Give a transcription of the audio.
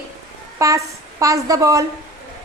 Pass, pass the ball.